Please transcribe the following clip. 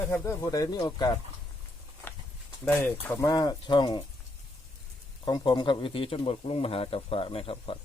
ครับถ้าผู้ใดมีโอกาส ได้เข้ามาช่อง ของผมครับวิถีชนบทลุงมหากับฝากนะครับฝาก